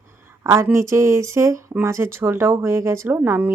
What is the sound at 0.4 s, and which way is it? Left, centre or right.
A woman's voice, right.